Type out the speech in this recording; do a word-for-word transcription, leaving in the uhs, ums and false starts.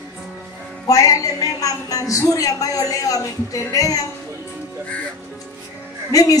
Kwa yale mema mazuri ambayo leo ametutendea. Mimi.